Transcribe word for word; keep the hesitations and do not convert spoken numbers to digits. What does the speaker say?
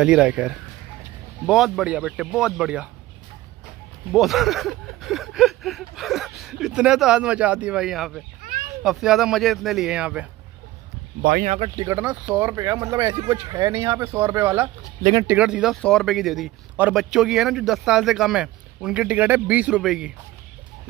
चल ही रहा है खैर। बहुत बढ़िया बेटे, बहुत बढ़िया, बहुत इतने तो हाथ मचा दी भाई यहाँ पे, सबसे ज़्यादा मज़े इतने लिए यहाँ पे। भाई यहाँ का टिकट ना सौ रुपये का, मतलब ऐसी कुछ है नहीं यहाँ पे सौ रुपये वाला, लेकिन टिकट सीधा सौ रुपये की दे दी। और बच्चों की है ना जो दस साल से कम है उनकी टिकट है बीस रुपये की।